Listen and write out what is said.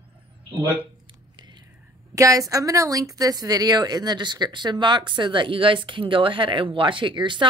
Guys, I'm going to link this video in the description box so that you guys can go ahead and watch it yourself.